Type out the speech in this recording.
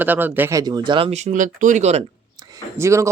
আপনাদের দেখাই দিব। যারা মেশিনগুলো তৈরি করেন, যে কোনো।